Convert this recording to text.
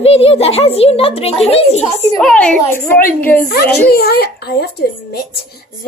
Video that has you not drinking Izzies. I drink Izzies. Actually, I have to admit.